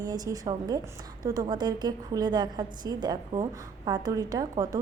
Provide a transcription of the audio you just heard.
নিয়েছি সঙ্গে। তো তোমাদেরকে খুলে দেখাচ্ছি, দেখো পাতুরিটা কত।